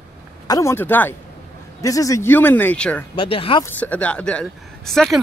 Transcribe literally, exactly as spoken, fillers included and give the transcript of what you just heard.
I don't want to die. This is a human nature, but the half, the, the second.